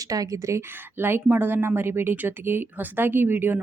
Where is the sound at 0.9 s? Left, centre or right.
Right.